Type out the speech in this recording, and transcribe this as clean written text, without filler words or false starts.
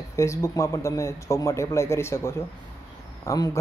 ફેસબુકમાં પણ તમે જોબ માટે એપ્લાય કરી શકો છો. આમ.